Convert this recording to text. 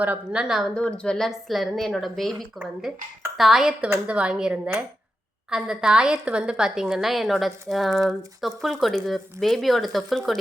அப்படின்னா, நான் வந்து ஒரு ஜுவல்லர்ஸ்லேருந்து என்னோடய பேபிக்கு வந்து தாயத்து வந்து வாங்கியிருந்தேன். அந்த தாயத்து வந்து பார்த்திங்கன்னா என்னோடய தொப்புள் கொடி, பேபியோட தொப்புள் கொடி.